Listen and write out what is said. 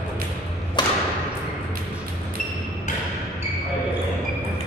(no speech)